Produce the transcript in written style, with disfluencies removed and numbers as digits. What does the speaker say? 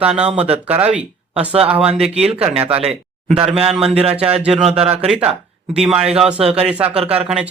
मदत करावी असं आवाहन देखील करण्यात आले. दरम्यान मंदिराच्या जीर्णोद्धाराकरिता दी माळेगाव सहकारी साखर कारखान्याचे.